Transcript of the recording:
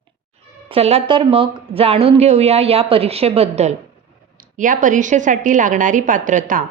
चला तर मग जाणून घेऊया या परीक्षेबद्दल. या परीक्षेसाठी लागणारी पात्रता.